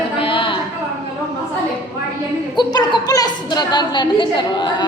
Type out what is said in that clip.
కుప్పలు కుప్పలు వేస్తుందిరా దాంట్లో, ఎట్లా తింటారు?